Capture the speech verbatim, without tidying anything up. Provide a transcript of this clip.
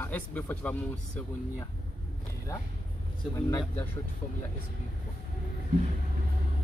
S B four kiva mu Sebunya, era Sebunya. Najja short form ya S B four.